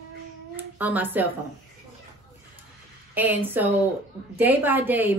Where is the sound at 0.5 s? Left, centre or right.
Centre.